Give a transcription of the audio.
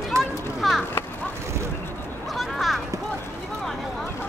1004. 1004.